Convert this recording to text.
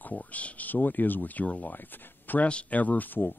course. So it is with your life. Press ever forward.